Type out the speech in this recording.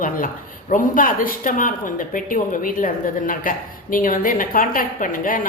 வரலாம். ரொம்ப அதிர்ஷ்டமாக இருக்கும் இந்த பெட்டி உங்கள் வீட்டில் இருந்ததுன்னாக்கா. நீங்கள் வந்து என்னை காண்டாக்ட் பண்ணுங்கள்.